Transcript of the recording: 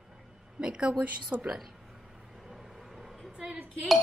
Make a wish y sóplale. Inside is cake.